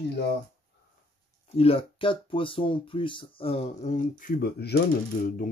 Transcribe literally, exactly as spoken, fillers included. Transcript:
Il a, il a quatre poissons plus un, un cube jaune de, donc.